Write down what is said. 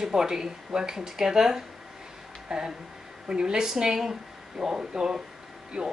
Your body working together. When you're listening, your